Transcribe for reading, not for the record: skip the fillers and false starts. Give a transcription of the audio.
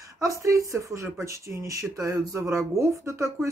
Австрийцев уже почти не считают за врагов до такой